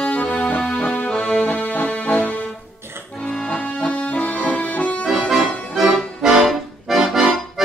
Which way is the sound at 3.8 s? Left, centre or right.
Left.